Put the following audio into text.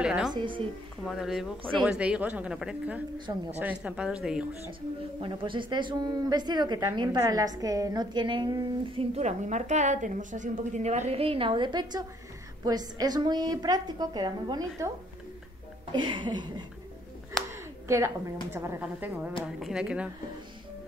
¿No? Sí. Como doble dibujo. Sí. Luego es de higos, aunque no parezca. Son higos. Son estampados de higos. Eso. Bueno, pues este es un vestido que también para las que no tienen cintura muy marcada, tenemos así un poquitín de barriguina o de pecho, pues es muy práctico, queda muy bonito. Queda, hombre, yo mucha barriga no tengo, ¿eh? Pero un Que no, que no.